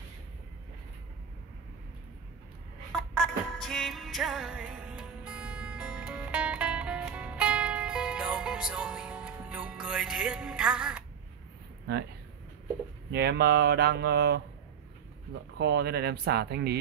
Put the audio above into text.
Chim trời đâu rồi nụ cười thiết tha. Đấy. Nhà em đang dọn kho thế này, em xả thanh lý.